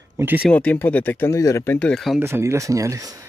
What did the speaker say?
Muchísimo tiempo detectando y de repente dejaron de salir las señales.